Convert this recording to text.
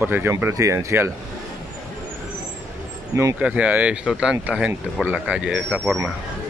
Posesión presidencial. Nunca se ha visto tanta gente por la calle de esta forma.